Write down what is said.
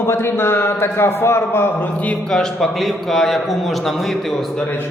Потрібна така фарба, ґрунтівка, шпаклівка, яку можна мити. Ось, до речі.